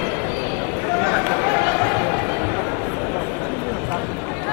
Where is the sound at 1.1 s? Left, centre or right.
Centre.